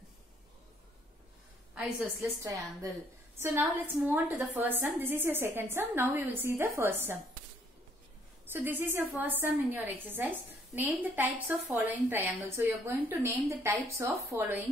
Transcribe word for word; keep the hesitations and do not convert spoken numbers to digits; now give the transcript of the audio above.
Isosceles triangle. So now let's move on to the first sum. This is your second sum. Now we will see the first sum. So this is your first sum in your exercise. Name the types of following triangle. So you are going to name the types of following